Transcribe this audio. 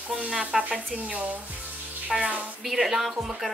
Kung napapansin nyo, parang bihira lang ako magkaroon.